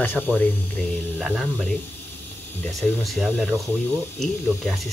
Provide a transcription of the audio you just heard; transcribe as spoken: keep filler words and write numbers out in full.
Pasa por entre el alambre de acero inoxidable rojo vivo y lo que hace